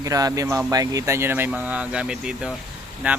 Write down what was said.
Grabe mga kabayan, kita nyo na may mga gamit dito.